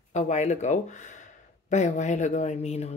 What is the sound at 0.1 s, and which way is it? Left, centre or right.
Speech, left.